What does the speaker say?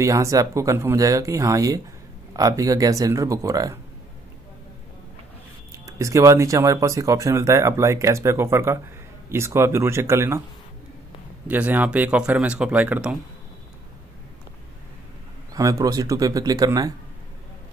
यहाँ से आपको कंफर्म हो जाएगा कि हाँ ये आप ही का gas cylinder book हो रहा है। इसके बाद नीचे हमारे पास एक ऑप्शन मिलता है apply cashback offer का, इसको आप जरूर चेक कर लेना। जैसे यहाँ पे एक ऑफर है, मैं इसको अप्लाई करता हूँ। हमें प्रोसीड टू पे पे क्लिक करना है।